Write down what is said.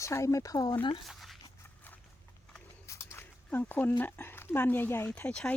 ใช้ไม่พอนะ บางคนนะบ้านใหญ่ๆ ถ้าใช้